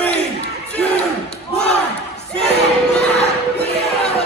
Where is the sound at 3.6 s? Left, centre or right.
Left.